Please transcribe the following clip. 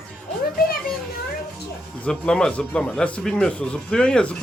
Onu bile bilmiyorum ki. Zıplama zıplama. Nasıl bilmiyorsun? Zıplıyorsun ya, zıpla.